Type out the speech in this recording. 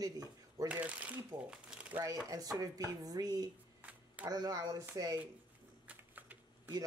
Or their people, right? And sort of be I don't know, I want to say,